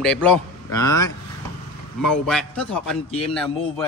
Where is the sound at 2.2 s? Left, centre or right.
Centre.